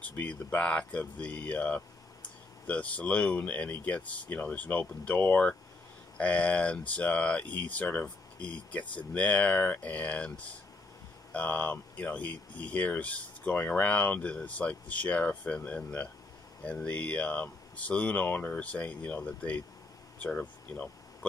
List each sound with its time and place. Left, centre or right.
0.1 s speech: left
20.2 s air conditioning: centre